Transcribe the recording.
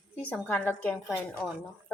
ที่สำคัญเราแกงไฟอ่อนๆเนาะ